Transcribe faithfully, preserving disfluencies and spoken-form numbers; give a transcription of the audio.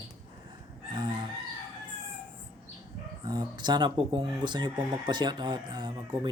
Uh, uh, sana po kung gusto niyo po magpa-shoutout, uh, mag-comment.